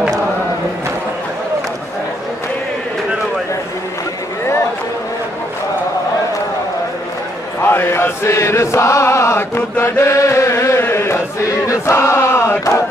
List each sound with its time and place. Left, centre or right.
7.6 s chant: left
11.4 s battle cry: left